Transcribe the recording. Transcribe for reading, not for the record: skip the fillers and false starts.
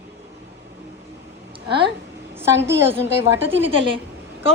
हा सांगते अजून काही वाटतही नाही त्याले.